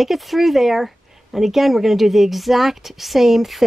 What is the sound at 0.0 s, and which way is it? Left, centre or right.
A woman's voice, centre.